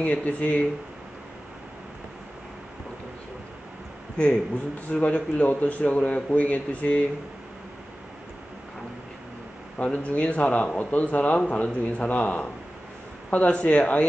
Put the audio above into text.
의 뜻이? 어떤 시요? 오케이. 무슨 뜻을 가졌길래 어떤 시라 그래? going의 뜻이? 가는 중인. 가는 중인 사람. 어떤 사람? 가는 중인 사람. 하다시의.